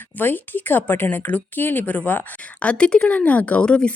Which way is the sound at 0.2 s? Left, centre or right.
Left.